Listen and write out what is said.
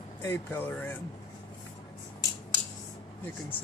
A-pillar in. You can see.